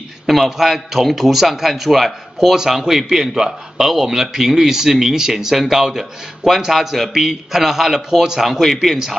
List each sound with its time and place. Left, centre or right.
0.3 s a man's voice: centre
2.5 s a man's voice: centre
8.5 s a man's voice: centre